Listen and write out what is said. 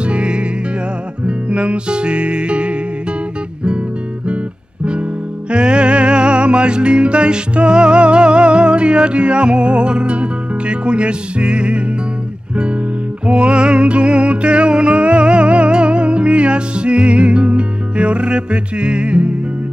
Nancy. É a mais linda história de amor que conheci, quando teu nome assim eu repeti.